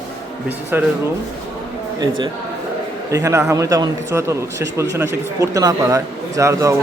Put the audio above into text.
VC স্যারের room এই যে এখানে আহামরি তেমন কিছু হয়তো শেষ পজিশনে এসে কিছু করতে না পারায় যার যা।